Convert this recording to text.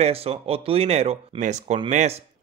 Ingreso o tu dinero mes con mes.